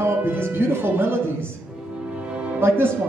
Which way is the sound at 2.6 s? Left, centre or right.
Right.